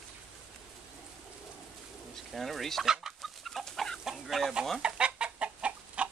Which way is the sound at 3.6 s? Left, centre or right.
Centre.